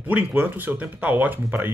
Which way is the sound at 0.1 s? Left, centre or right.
Right.